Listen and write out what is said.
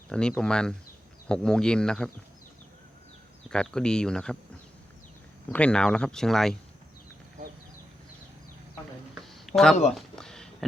ตอนนี้ประมาณ6 โมงเย็นนะครับ อากาศก็ดีอยู่นะครับ ไม่ค่อยหนาวแล้วครับ เชียงราย ครับ อัน